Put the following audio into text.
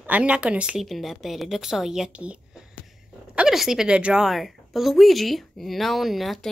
I'm not going to sleep in that bed. It looks all yucky. I'm going to sleep in the jar. But Luigi, no, nothing.